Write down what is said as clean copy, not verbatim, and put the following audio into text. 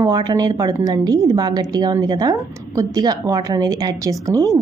Water అనేది పడుతుందండి. ఇది బాగా గట్టిగా ఉంది కదా, కొద్దిగా వాటర్ అనేది యాడ్ చేసుకుని.